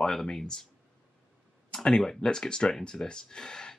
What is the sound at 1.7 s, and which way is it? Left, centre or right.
Speech, centre.